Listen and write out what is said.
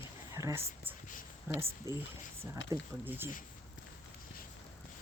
Rest day sa ating pag-gym.